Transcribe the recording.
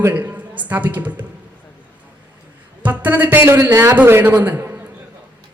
സ്ഥാപിക്കപ്പെട്ടു. പത്തനംതിട്ടയിൽ ഒരു ലാബ് വേണമെന്ന്.